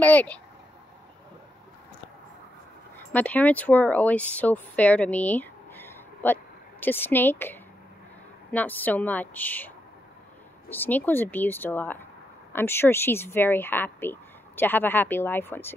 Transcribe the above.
Bird. My parents were always so fair to me, but to Snake, not so much. Snake was abused a lot. I'm sure she's very happy to have a happy life once again.